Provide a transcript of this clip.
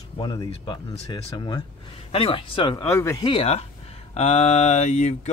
One of these buttons here somewhere. Anyway, so over here, you've